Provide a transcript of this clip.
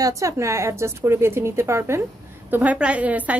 আছে, আপনারা অ্যাডজাস্ট করে বেঁধে নিতে পারবেন। তো ভাই প্রায় সাইজ।